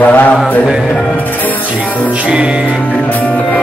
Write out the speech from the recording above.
Chico, chico.